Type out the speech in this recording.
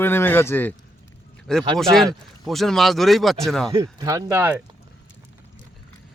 নেমে গেছে। এই পোষেন পোষেন মাছ ধরেই পাচ্ছে না। ঠান্ডায়।